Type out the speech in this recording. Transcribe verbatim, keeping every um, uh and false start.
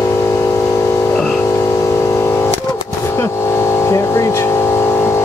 Can't reach.